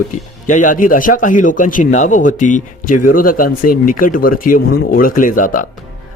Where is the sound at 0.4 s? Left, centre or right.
Left.